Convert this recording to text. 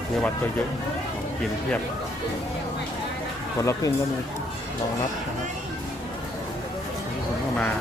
ที่วัดก็เยอะของกินเพียบ คนละครึ่งก็มี รองรับนะครับ มีคนเข้ามา